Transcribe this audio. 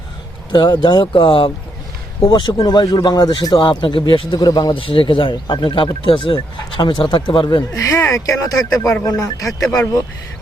তা যাই হোক, প্রবাসী কোনো ভাই যদি বাংলাদেশে তো আপনাকে বিয়ে শাদী করে বাংলাদেশে রেখে যায়, আপনাকে আপত্তি আছে? স্বামী ছাড়া থাকতে পারবেন? হ্যাঁ, কেন থাকতে পারবো না, থাকতে পারবো।